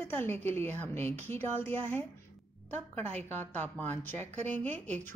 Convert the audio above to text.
तलने के लिए हमने घी डाल दिया है। तब कढ़ाई का तापमान चेक करेंगे। एक